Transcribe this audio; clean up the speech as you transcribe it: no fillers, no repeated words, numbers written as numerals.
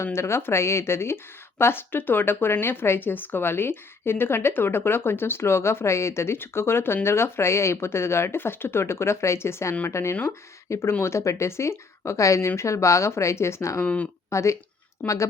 తొందరగా ఫ్రై అవుతుంది. First తోటకూరనే fry చేసుకోవాలి, ఎందుకంటే తోటకూర కొంచెం స్లోగా ఫ్రై అవుతుంది. చుక్కకూర తొందరగా ఫ్రై అయిపోతుంది కాబట్టి ఫస్ట్ తోటకూర ఫ్రై చేసాను అనమాట నేను. ఇప్పుడు మూత పెట్టేసి ఒక 5 నిమిషాలు బాగా ఫ్రై చేసిన, అదే మగ్గ.